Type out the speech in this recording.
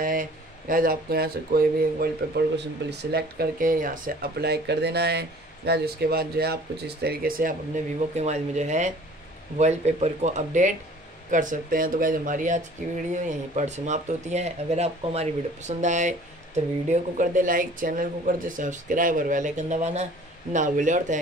है। गाइस आपको यहाँ से कोई भी एक वॉलपेपर को सिंपली सिलेक्ट करके यहाँ से अप्लाई कर देना है। गाइस उसके बाद जो है आप कुछ इस तरीके से आप अपने वीवो के मोबाइल में जो है वॉलपेपर को अपडेट कर सकते हैं। तो गाइस हमारी आज की वीडियो यहीं पर समाप्त होती है। अगर आपको हमारी वीडियो पसंद आए तो वीडियो को कर दे लाइक, चैनल को कर दे सब्सक्राइब और बेल आइकन दबाना ना भूलें। और।